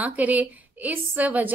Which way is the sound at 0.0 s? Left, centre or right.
Right.